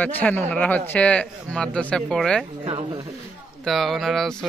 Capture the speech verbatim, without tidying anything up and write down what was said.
পাচ্ছেন ওনারা হচ্ছে মাদ্রাসায় পড়ে, তো ওনারা।